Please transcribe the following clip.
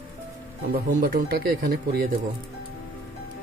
আমরা হোম বাটনটাকে এখানে পরিয়ে দেব।